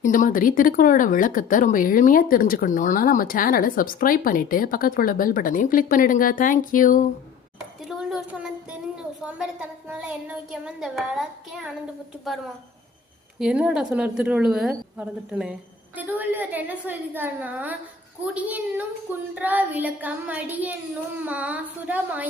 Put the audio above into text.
இந்த மாதிரி திருக்குறளோட விளக்கத்தை ரொம்ப எளிமையாக தெரிஞ்சுக்கணும்னா நம்ம சேனலை சப்ஸ்கிரைப் பண்ணிட்டு பக்கத்தில் உள்ள பெல் பட்டனையும் கிளிக் பண்ணிடுங்க. Thank you. Thiruvalluvar சொன்ன தெரிஞ்ச சோம்பேறித்தனத்தினால என்ன வைக்காம இந்த விளக்கே அணந்து போச்சு பாருமா. என்னடா சொன்னார் திருவள்ளுவர்? மறந்துட்டனே. திருவள்ளுவர் என்ன சொல்லியிருக்காருன்னா, குடியென்னும் குன்றா விளக்கம் அடியென்னும் மாசுரமாய்.